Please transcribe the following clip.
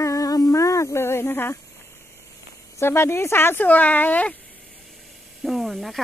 ามมากเลยนะคะ สวัสดีสาวสวย นู่นนะคะ